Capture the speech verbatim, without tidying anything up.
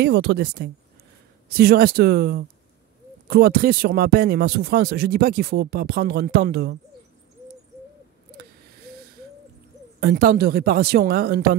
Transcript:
Votre destin. Si je reste cloîtré sur ma peine et ma souffrance, je ne dis pas qu'il ne faut pas prendre un temps de, un temps de réparation, hein, un temps.